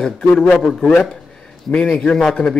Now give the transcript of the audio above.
A good rubber grip, meaning you're not going to be